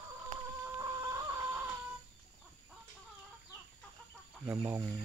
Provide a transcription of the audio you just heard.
នៅម៉ោង